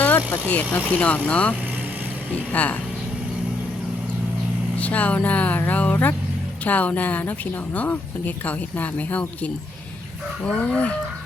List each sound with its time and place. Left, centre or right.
0.4 s speech: left
4.8 s speech: left
8.4 s speech: left